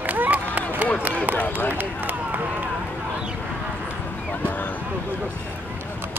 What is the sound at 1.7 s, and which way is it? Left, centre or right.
Run, right.